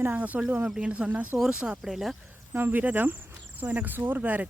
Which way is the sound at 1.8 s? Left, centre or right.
Centre.